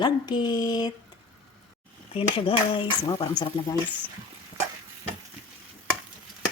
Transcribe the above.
Lagkit. Ayan na siya, guys. Wow, parang sarap na, guys.